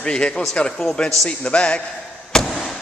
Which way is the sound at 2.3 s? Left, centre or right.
Centre.